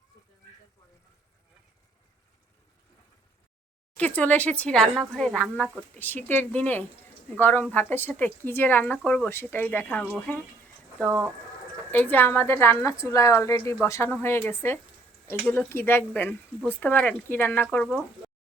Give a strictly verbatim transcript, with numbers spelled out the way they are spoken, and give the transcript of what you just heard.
কে চলে এসেছি রান্নাঘরে রান্না করতে। শীতের দিনে গরম ভাতের সাথে কি যে রান্না করব সেটাই দেখাবো। হ্যাঁ, তো এই যে আমাদের রান্না চুলায় অলরেডি বসানো হয়ে গেছে। এগুলো কি দেখবেন, বুঝতে পারেন কি রান্না করব?